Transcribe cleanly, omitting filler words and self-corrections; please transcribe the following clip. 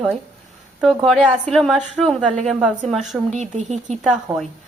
হয়। তো ঘরে আসিল মাশরুম, তার লেগে আমি ভাবছি মাশরুম দিয়ে দেখি কিতা হয়।